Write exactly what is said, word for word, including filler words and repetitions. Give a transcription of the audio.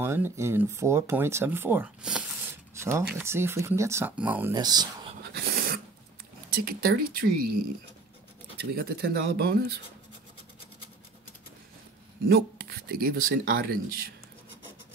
One in four point seven four. So let's see if we can get something on this. Ticket thirty-three. So we got the ten dollar bonus? Nope. They gave us an orange.